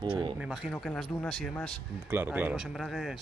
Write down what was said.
O sea, me imagino que en las dunas y demás, ahí los embragues.